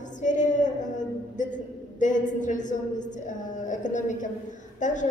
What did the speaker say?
В сфере децентрализованности экономики также.